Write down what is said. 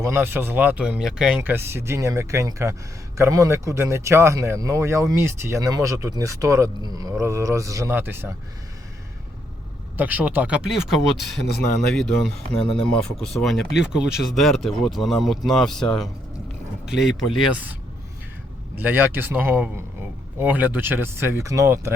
Вона все златою, м'якенька, сидіння м'якенька, кермо нікуди не тягне. Ну, я в місті, я не можу тут ні сто розжинатися. Так що так, а плівка, от, я не знаю, на відео, наверное, нема фокусування. Плівку лучше здерти, от вона мутна вся, клей полез. Для якісного огляду через це вікно.